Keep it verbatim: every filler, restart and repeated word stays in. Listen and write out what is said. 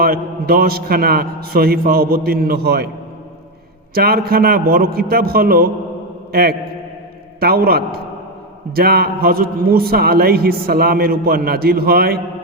দশখানা সহিফা অবতীর্ণ হয়। চারখানা বড় কিতাব হল: এক, তাওরাত, যা হজরত মুসা আলাইহিস সালামের উপর নাজিল হয়।